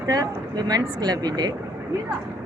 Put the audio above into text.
Women's ക്ലബിന്റെ.